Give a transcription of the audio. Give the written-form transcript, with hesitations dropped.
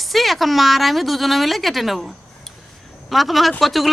এখন মা আর আমি দুজনে মিলে কেটে নেব। মা তোমাকে কচুগুলো।